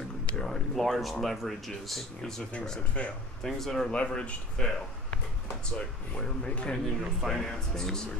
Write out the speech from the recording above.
Large leverages. These are things that fail. Things that are leveraged fail. It's like Where can finance. It's just like